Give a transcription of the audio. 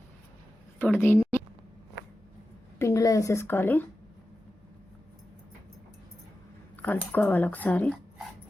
ఇప్పుడు దీన్ని పిండిలో వేసేసుకోవాలి, కలుపుకోవాలి ఒకసారి.